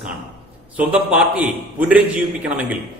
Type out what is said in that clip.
കാണണം. സ്വന്തം പാർട്ടിയെ പുനരുജ്ജീവിപ്പിക്കണമെങ്കിൽ